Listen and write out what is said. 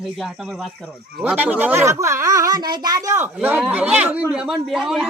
થઈ જાય, તમે વાત કરો. હવે તમે જબર રાખો. હા, નહીં દાદો. તમે મહેમાન બેહો ને.